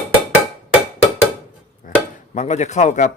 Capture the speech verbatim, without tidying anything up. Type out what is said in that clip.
มันก็จะเข้ากับ